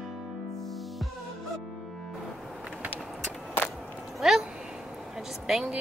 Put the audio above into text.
Well, I just banged